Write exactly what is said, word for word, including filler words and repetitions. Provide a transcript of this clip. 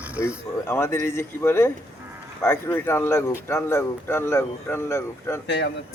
ওই আমাদের এই যে কি বলে পাখির ওই টান লাগুক, টান লাগুক, টান লাগুক, টান লাগুক, টান।